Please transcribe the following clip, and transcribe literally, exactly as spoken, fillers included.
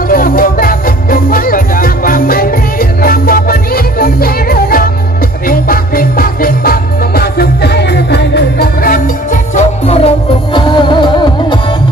โชครวมรักทุกคนประจักษ์ความไมตรีรำวงวันนี้สุขใจเรือรำเพลงปักเพลงปักเพลงปักมาสุขใจเรือไทยเรือรักชมอารมณ์สุขเออ